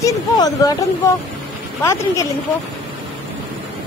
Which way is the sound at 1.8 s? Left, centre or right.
Centre.